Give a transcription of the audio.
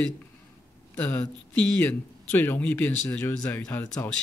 第一眼最容易辨识的就是在于它的造型。